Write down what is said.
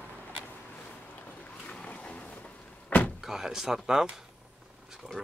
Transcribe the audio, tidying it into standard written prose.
Car has sat nav. It's got a